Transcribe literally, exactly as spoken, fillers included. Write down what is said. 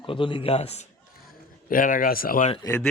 কদলি গাছ, পেয়ারা গাছ, আবার।